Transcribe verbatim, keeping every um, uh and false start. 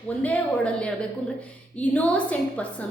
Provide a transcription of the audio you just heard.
ಒಂದೇ ವರ್ಡಲ್ಲಿ ಹೇಳಬೇಕು ಅಂದರೆ ಇನೋಸೆಂಟ್ ಪರ್ಸನ್.